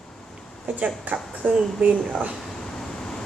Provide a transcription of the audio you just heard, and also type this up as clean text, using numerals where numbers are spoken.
ก็จะขับเครื่องบินเหรอ